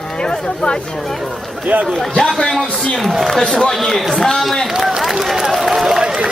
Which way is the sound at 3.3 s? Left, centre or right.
Centre.